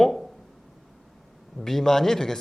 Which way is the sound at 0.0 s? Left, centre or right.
Centre.